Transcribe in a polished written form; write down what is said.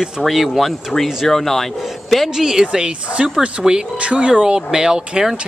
31309. Benji is a super sweet 2-year-old male Cairn.